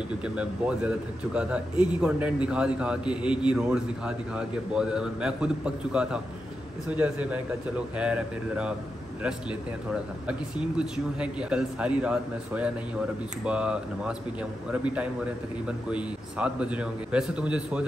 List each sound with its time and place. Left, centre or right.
0.2 s speech: centre
10.2 s speech: centre